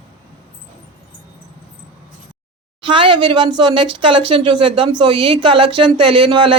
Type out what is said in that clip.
Hi everyone, so next collection చూసేద్దాం. So ఈ collection తెలియని వాళ్ళు.